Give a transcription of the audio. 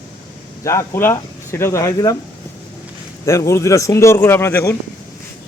যা খোলা সেটাও দেখাই দিলাম। দেখেন গরু দুটা সুন্দর করে আপনারা দেখুন।